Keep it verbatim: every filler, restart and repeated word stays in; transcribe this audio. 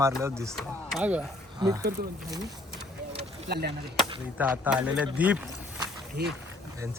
मारल्यावर दिसतो. हा का? नीट करतो. इथं आता आलेले दीप. त्यांचं.